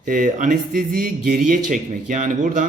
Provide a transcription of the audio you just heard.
Anesteziyi geriye çekmek. Yani buradan